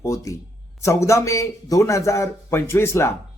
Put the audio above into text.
होती. 14 मे 2025ला.